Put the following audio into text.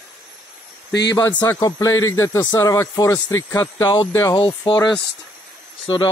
The Ibans are complaining that the Sarawak Forestry cut down their whole forest. So the